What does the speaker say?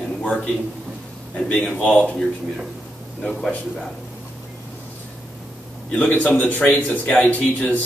And working and being involved in your community. No question about it. You look at some of the traits that Scouting teaches.